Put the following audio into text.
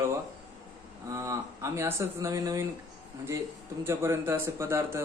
कळवा. आम्ही असंच नवीन नवीन म्हणजे तुमच्यापर्यंत असे पदार्थ.